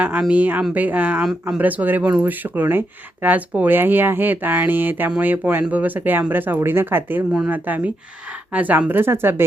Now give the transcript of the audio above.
आम्ही आमरस वगैरे बनवू शकलो नाही, तर आज पोळ्याही आहेत आणि त्यामुळे पोळ्यांबरोबर सगळे आमरस आवडीनं खातील, म्हणून आता आम्ही आज आमरसाचा बेत.